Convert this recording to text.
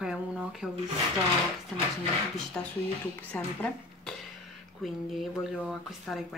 È uno che ho visto che stanno facendo la pubblicità su YouTube sempre, quindi voglio acquistare questo.